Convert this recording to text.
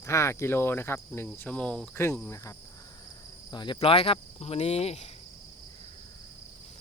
5 กิโลนะครับ 1 ชั่วโมงครึ่งนะครับ ก็เรียบร้อยครับวันนี้